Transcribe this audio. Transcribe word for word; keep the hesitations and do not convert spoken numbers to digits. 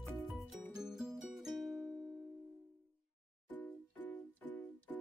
(no speech)